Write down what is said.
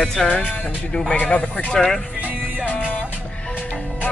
Turn, and what you do, make another quick turn.